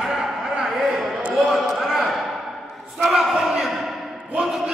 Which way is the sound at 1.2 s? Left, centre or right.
Right.